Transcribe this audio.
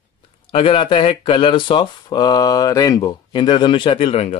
अगर आता है colours of rainbow, इंद्रधनुष्यातील रंग.